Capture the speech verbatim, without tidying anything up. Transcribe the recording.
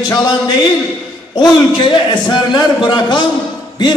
Çalan değil, o ülkeye eserler bırakan bir